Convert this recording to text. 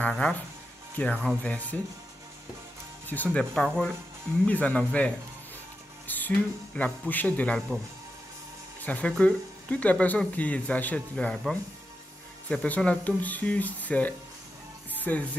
Paragraphe qui est renversé. Ce sont des paroles mises en envers sur la pochette de l'album. Ça fait que toutes les personnes qui achètent l'album, ces personnes-là tombent sur ces